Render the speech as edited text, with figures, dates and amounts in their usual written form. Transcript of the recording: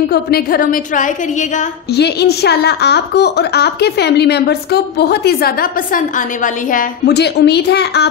को अपने घरों में ट्राई करिएगा। ये इंशाल्लाह आपको और आपके फैमिली मेंबर्स को बहुत ही ज्यादा पसंद आने वाली है। मुझे उम्मीद है आप।